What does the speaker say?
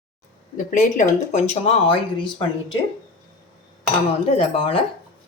இந்த பிளேட்டில் வந்து கொஞ்சமாக ஆயில் க்ரீஸ் பண்ணிவிட்டு நாம் வந்து இந்த பாலை.